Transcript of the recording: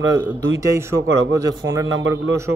আমরা দুইটাই শো করাবো, যে ফোনের নাম্বারগুলো শো।